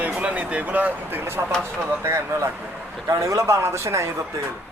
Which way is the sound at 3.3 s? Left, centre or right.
Right.